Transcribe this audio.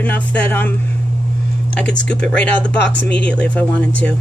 Enough that I could scoop it right out of the box immediately if I wanted to.